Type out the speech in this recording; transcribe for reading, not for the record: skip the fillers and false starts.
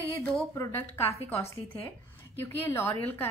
ये दो प्रोडक्ट काफ़ी कॉस्टली थे क्योंकि ये लॉरियल का।